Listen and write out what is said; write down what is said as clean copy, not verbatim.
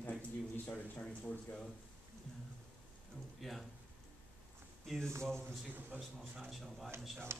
Impacted you when you started turning towards God? Yeah. Oh, yeah. He that dwelleth in the secret place of the Most High shall abide in the shadow.